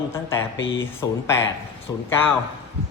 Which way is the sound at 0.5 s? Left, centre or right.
Left.